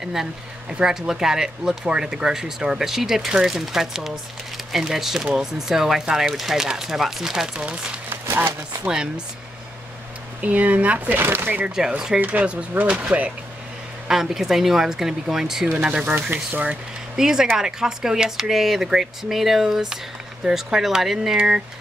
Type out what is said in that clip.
And then I forgot to look for it at the grocery store, but she dipped hers in pretzels and vegetables, and so I thought I would try that. So I bought some pretzels, the Slimz. And that's it for Trader Joe's. Trader Joe's was really quick because I knew I was going to be going to another grocery store. These I got at Costco yesterday, the grape tomatoes. There's quite a lot in there.